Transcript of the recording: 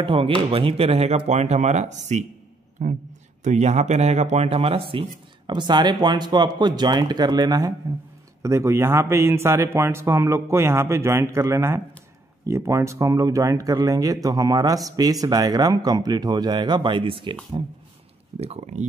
होंगे वहीं पे रहेगा पॉइंट हमारा सी। तो यहाँ पे रहेगा पॉइंट हमारा सी। अब सारे पॉइंट्स को आपको ज्वाइंट कर लेना है। तो देखो यहाँ पे इन सारे पॉइंट्स को हम लोग को यहाँ पे ज्वाइंट कर लेना है। ये पॉइंट्स को हम लोग ज्वाइंट कर लेंगे तो हमारा space diagram complete हो जाएगा by the scale. देखो।